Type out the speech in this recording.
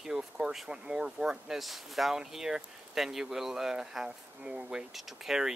You of course want more warmness down here, then you will have more weight to carry.